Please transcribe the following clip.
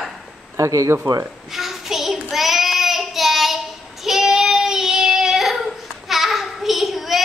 Okay, go for it. Happy birthday to you. Happy